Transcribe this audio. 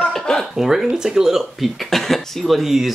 We're gonna take a little peek, see what he's